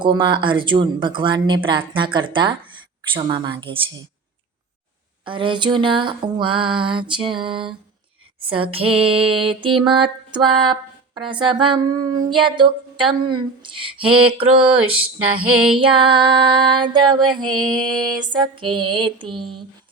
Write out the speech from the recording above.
શ્લોકોમાં અર્જુન ભગવાનને પ્રાર્થના કરતા ક્ષમા માંગે છે. અર્જુન ઉવાચ સખેતિ મત્વા પ્રસભં યદુક્તમ હે કૃષ્ણ હે યાદવ હે સખેતિ.